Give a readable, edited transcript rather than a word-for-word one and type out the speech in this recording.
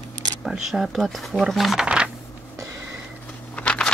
Большая платформа.